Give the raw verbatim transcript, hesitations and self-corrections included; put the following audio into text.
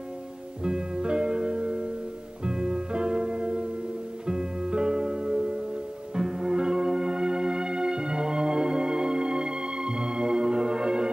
(no speech)